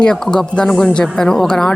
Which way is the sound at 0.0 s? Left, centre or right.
Centre.